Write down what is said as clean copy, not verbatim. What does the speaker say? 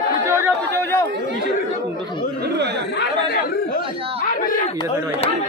पीछे हो जाओ, पीछे हो जाओ। पीछे।